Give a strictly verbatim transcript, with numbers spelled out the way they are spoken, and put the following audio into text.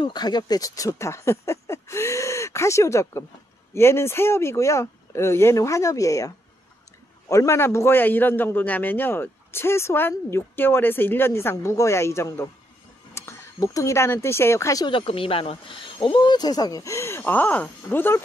가격대 좋다. 카시오 적금. 얘는 새엽이고요. 어, 얘는 환엽이에요. 얼마나 묵어야 이런 정도냐면요. 최소한 육 개월에서 일 년 이상 묵어야 이 정도. 묵둥이라는 뜻이에요. 카시오 적금 이만 원. 어머 세상에. 아, 루돌프.